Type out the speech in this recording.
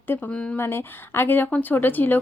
মানে আগে যখন ছোট ছিল।